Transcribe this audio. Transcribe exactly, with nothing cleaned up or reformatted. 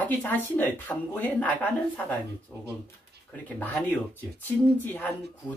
자기 자신을 탐구해 나가는 사람이 조금 그렇게 많이 없지요. 진지한 구.